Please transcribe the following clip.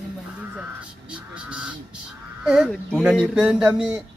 Nimaliza. Eh, unanipenda mi.